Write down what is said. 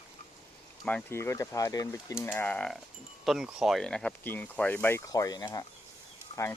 บางทีก็จะพาเดินไปกิน ต้นข่อยนะครับ กิ่งข่อยใบข่อยนะฮะ ทาง